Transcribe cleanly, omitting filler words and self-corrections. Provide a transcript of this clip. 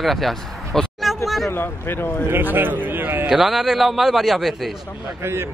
Gracias. Que lo han arreglado mal varias veces.